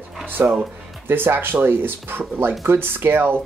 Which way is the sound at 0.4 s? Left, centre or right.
Right.